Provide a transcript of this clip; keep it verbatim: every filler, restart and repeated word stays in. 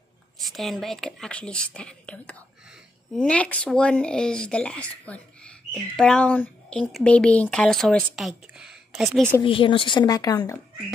Stand, but it could actually stand. There we go. Next one is the last one. The brown ink baby Ankylosaurus egg. Guys, please, if you hear noises in the background,